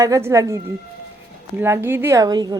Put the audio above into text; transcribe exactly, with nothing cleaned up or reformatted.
গাছ লাগিয়ে দিই, লাগিয়ে দিই আবারই।